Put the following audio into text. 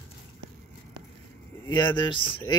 Yeah, there's